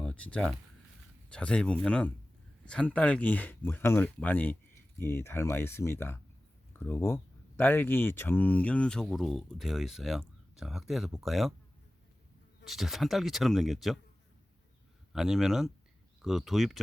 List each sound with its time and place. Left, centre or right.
0.0 s speech: centre
12.6 s speech: centre
15.1 s speech: centre